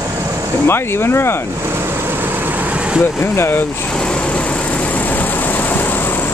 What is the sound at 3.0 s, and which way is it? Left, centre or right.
Speech, left.